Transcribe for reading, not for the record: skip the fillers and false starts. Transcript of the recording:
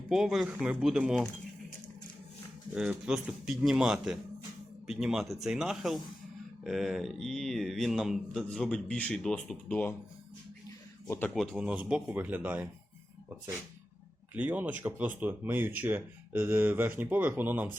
Поверх ми будемо просто піднімати цей нахил, і він нам зробить більший доступ до. Отак от воно збоку виглядає. Оцей клійоночка, просто миючи верхній поверх, воно нам все.